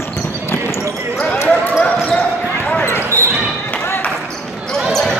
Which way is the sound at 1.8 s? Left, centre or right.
Left.